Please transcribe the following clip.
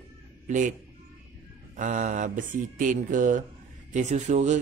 Plate besi tin ke, tin susu ke.